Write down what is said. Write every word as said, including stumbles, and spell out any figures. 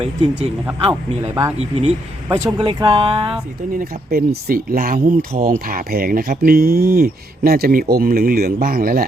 จริง ๆ นะครับ เอ้า มีอะไรบ้าง อี พี นี้ไปชมกันเลยครับ สีต้นนี้นะครับเป็นศิลาหุ้มทองผ่าแผงนะครับ นี่น่าจะมีอมเหลืองๆบ้างแล้วแหละ